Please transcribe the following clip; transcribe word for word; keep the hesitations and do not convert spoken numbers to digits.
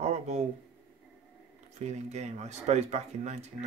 Horrible feeling game. I suppose back in nineteen